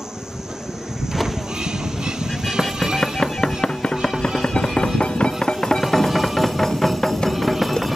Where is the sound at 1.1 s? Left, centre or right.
Centre.